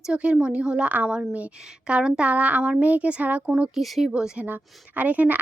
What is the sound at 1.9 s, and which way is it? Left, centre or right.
A woman's voice, centre.